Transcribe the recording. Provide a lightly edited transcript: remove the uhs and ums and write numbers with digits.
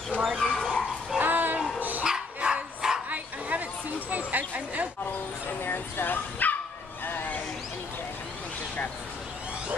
Margie. She is, I haven't seen Tate. I know bottles in there and stuff. Anything. I'm going to grab some.